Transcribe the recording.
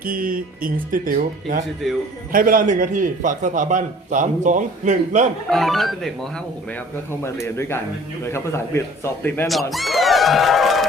Institute นะ Institute ให้เวลา1นาทีฝากสถาบัน 3 2 1 เริ่ม ถ้าเป็นเด็กม.5 ม.6 นะครับ ก็เข้ามาเรียนด้วยกันนะครับภาษาอังกฤษสอบติดแน่นอน